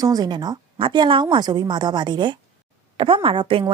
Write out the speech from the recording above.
စွန်းစေနဲ့နော်ငါပြန်လာအောင်ပါဆိုပြီးမှာသွားပါသေးတယ်။တစ်ဖက်မှာတော့ပင်ကွ